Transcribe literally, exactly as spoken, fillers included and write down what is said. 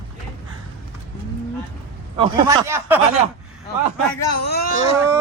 มาแล้ว มาแล้ว มาอีกแล้วเอ้ย